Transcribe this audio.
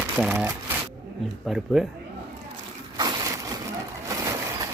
சர்க்கரை, பருப்பு.